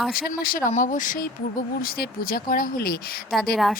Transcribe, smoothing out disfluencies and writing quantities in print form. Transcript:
আষাঢ় মাসের অমাবস্যায় পূর্বপুরুষদের পূজা করা হলে তাদের।